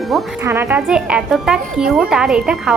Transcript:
ছানাটা যে এতটা কিউট, আর এটা খাওয়া।